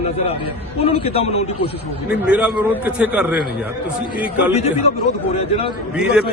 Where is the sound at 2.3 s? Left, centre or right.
Centre.